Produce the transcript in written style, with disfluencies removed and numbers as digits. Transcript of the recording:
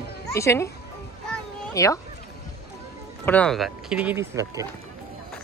一緒に？いいよ。これなんだ、キリギリスだっけ？